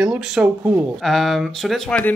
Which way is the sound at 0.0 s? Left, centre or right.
Centre.